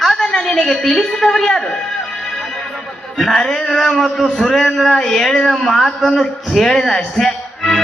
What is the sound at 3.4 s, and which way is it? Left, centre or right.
A woman's voice, centre.